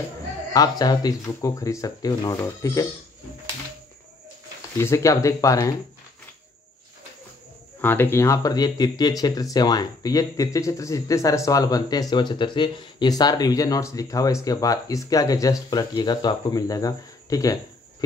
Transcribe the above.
आप चाहो तो इस बुक को खरीद सकते हो, नो डाउट, ठीक है। जैसे कि आप देख पा रहे हैं, हाँ देखिए यहाँ पर ये तृतीय क्षेत्र सेवाएं, तो ये तृतीय क्षेत्र से जितने सारे सवाल बनते हैं सेवा क्षेत्र से, ये सारे रिवीजन नोट्स लिखा हुआ है। इसके बाद इसके आगे जस्ट पलटिएगा तो आपको मिल जाएगा, ठीक है।